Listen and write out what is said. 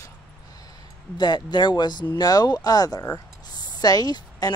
That there was no other safe and